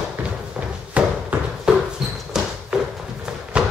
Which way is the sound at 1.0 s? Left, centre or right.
Right.